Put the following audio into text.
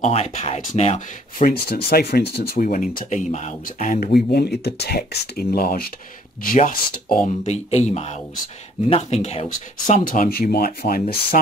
iPad. Now, for instance, say for instance we went into emails and we wanted the text enlarged just on the emails, nothing else. Sometimes you might find the